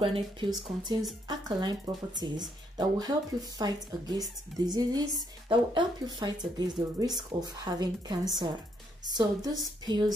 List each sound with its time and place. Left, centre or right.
0.0 s speech: right